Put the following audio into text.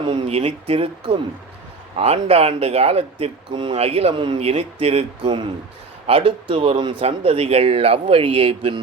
இனித்திருக்கும். ஆண்டாண்டு காலத்திற்கும் அகிலமும் இனித்திருக்கும். அடுத்து வரும் சந்ததிகள் அவ்வழியை பின்.